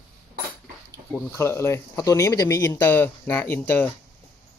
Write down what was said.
ฝุ่นเคลอะเลยเพราะตัวนี้มันจะมีอินเตอร์นะอินเตอร์